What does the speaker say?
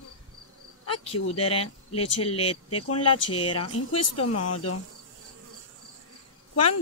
A chiudere le cellette con la cera in questo modo. Quando